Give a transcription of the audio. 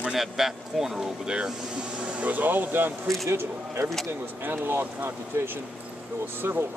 In that back corner over there. It was all done pre-digital. Everything was analog computation. There were several